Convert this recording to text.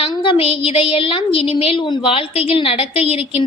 தங்கமே, இதையெல்லாம் இனிமேல் உன் வாழ்க்கையில் நடக்க இருக்கின்ற.